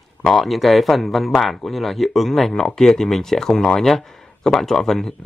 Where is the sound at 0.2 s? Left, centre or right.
Centre.